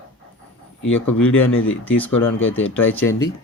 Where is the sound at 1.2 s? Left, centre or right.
Centre.